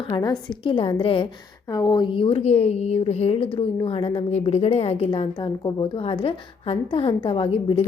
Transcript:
ಹಣ ಸಿಕ್ಕಿಲ್ಲ ಅಂದರೆ, ಓ ಇವ್ರಿಗೆ ಇವರು ಹೇಳಿದ್ರು ಇನ್ನೂ ಹಣ ನಮಗೆ ಬಿಡುಗಡೆ ಆಗಿಲ್ಲ ಅಂತ ಅನ್ಕೋಬೋದು. ಆದರೆ ಹಂತ ಹಂತವಾಗಿ ಬಿಡುಗಡೆ.